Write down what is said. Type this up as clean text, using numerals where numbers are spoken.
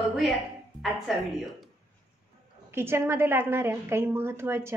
बघूया आजचा व्हिडिओ. किचनमध्ये लागणाऱ्या काही महत्त्वाच्या.